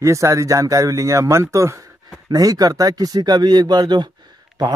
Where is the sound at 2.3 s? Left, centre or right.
Right.